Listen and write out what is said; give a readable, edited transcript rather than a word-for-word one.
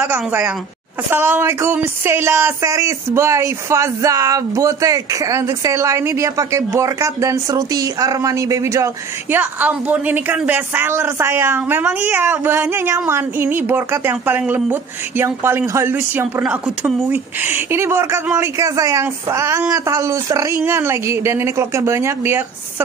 Belakang sayang. Assalamualaikum Sheila Series by Faza Botek. Untuk Sheila ini dia pakai borkat dan seruti Armani Baby Doll. Ya ampun, ini kan best seller sayang. Memang iya, bahannya nyaman. Ini borkat yang paling lembut, yang paling halus yang pernah aku temui. Ini borkat Malika sayang, sangat halus, ringan lagi. Dan ini kloknya banyak, dia.